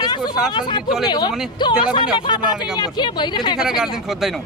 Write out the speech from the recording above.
यसको साथ चलेको छ भने त्यसलाई पनि हस्पिटल लाने काम गर्छ। त्यतिखेर गार्जेन खोज्दैनौँ।